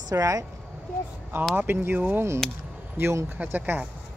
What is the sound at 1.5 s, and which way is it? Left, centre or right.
Speech, right.